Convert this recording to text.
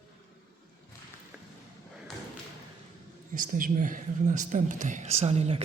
Jesteśmy w następnej sali lekcyjnej.